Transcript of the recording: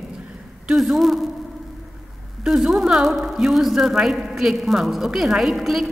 To zoom out, use the right click mouse. Okay, right click.